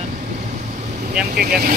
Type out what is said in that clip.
MK gas.